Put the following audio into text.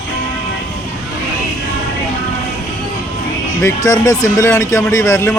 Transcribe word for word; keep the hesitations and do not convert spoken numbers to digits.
വിക്ടറിന്റെ simple കാണിക്കാൻ വേണ്ടി വിരൽ.